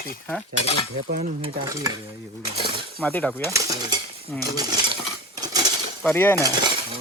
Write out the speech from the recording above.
हा. चार पाच ढेपा आणून हे टाकूया रे एवढं. माती टाकूया. पर्याय नाही.